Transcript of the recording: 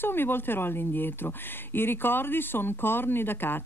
Mi volterò all'indietro. I ricordi son corni da caccia.